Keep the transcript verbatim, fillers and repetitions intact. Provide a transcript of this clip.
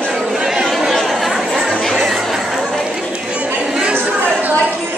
And here's what I'd like you